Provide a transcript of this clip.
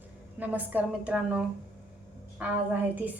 नमस्कार मित्रांनो, आज आहे 30.